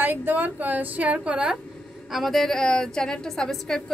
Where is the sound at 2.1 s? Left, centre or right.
Centre.